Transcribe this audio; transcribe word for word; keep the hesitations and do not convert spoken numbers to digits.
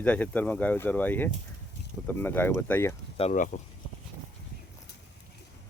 બીજા ખેતરમાં ગાયો ચરવાઈ છે, તો તમને ગાયો બતાવીએ. ચાલુ રાખો.